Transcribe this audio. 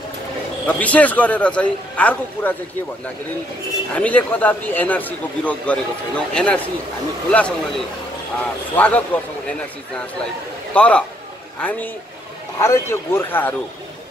र विशेष गरेर चाहिँ अर्को कुरा चाहिँ के भन्दाखेरि हामीले कदापि एनआरसीको विरोध गरेको छैनौँ। एनआरसी हामी खुलासँगले स्वागत गर्छौँ एनआरसी जाँचलाई, तर हामी भारतीय गोर्खाहरू।